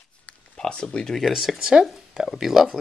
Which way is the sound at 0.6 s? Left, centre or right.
Left.